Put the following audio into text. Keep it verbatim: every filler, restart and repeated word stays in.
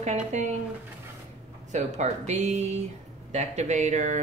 Kind of thing. So part B, the activator.